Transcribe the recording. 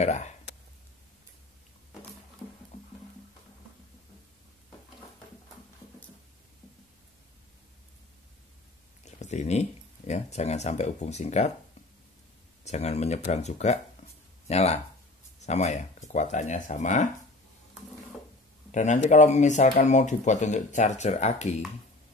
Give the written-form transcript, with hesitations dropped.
Merah. Seperti ini ya, jangan sampai hubung singkat, jangan menyeberang juga, nyala. Sama ya, kekuatannya sama. Dan nanti kalau misalkan mau dibuat untuk charger aki,